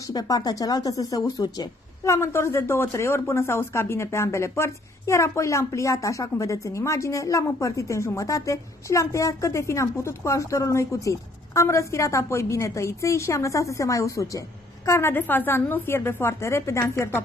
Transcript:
Și pe partea cealaltă să se usuce. L-am întors de 2-3 ori până s-a uscat bine pe ambele părți, iar apoi l-am pliat așa cum vedeți în imagine, l-am împărțit în jumătate și l-am tăiat cât de fin am putut cu ajutorul unui cuțit. Am răsfirat apoi bine tăiței și am lăsat să se mai usuce. Carnea de fazan nu fierbe foarte repede, am fiert-o.